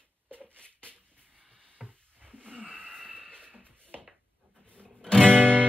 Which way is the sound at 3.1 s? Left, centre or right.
Right.